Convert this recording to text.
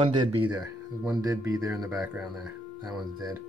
One dead bee there. There's one dead bee there in the background there. That one's dead.